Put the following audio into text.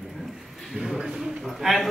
And